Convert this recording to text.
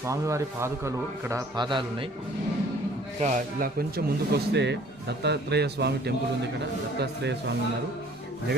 స్వామివారి పాదుకలు ఇక్కడ పాదాలు ఉన్నాయి. ఇంకా ఇలా కొంచెం ముందుకు వస్తే దత్తాత్రేయ స్వామి టెంపుల్ ఉంది. ఇక్కడ దత్తాత్రేయ స్వామి ఉన్నారు.